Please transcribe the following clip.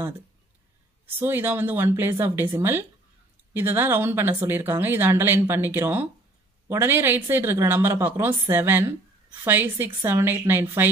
அது. ஸோ இதான் வந்து one place of decimal. இதை தான் ரவுண்ட் பண்ண சொல்லியிருக்காங்க. இதை அண்டர்லைன் பண்ணிக்கிறோம். உடனே ரைட் சைடு இருக்கிற நம்பரை பார்க்குறோம். 7 5 6 7 8 9 5.